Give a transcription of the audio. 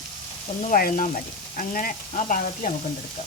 ഒന്ന് വഴന്നാൽ മതി. അങ്ങനെ ആ പാകത്തിൽ നമുക്കൊണ്ടെടുക്കാം.